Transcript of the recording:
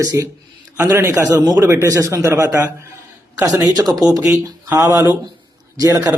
అందులో కాస్త మూకుడు పెట్టేసేసుకున్న తర్వాత కాస్త నెయ్యి చుక్క పోపుకి ఆవాలు, జీలకర్ర.